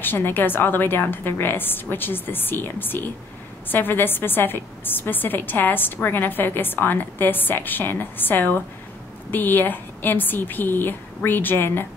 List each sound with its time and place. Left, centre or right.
0.0 s a woman's voice: left